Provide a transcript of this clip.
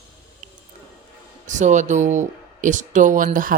So ಅದು ಎಷ್ಟೋ ಒಂದು.